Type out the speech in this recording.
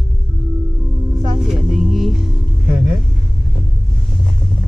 3.01。嘿嘿。